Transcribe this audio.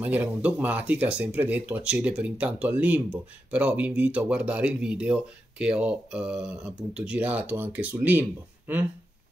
Maniera non dogmatica, ha sempre detto accede per intanto al limbo, però vi invito a guardare il video che ho appunto girato anche sul limbo.